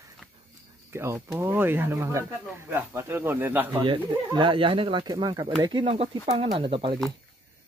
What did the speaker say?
Ki opo ya anu mangkat. Mbah, padahal ngono takon. Iya, ya ini lagi mangkat. Lah iki nongko dipanganan to lagi.